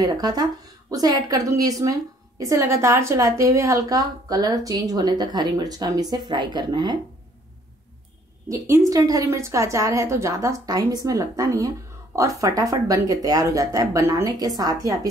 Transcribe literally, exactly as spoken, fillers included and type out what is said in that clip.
रखा था उसे ऐड कर दूंगी इसमें। इसे लगातार चलाते हुए हल्का कलर चेंज होने तक हरी मिर्च का हमें इसे फ्राई करना है। ये इंस्टेंट हरी मिर्च का अचार है तो ज़्यादा टाइम इसमें लगता नहीं है और फटाफट बन के तैयार हो जाता है। बनाने के साथ ही आप।